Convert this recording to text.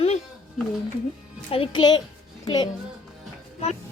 ఇదేంటిది? అది clay. Clay.